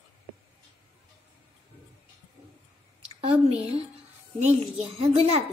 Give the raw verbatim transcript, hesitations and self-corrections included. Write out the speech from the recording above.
अब मैंने लिया है गुलाबी।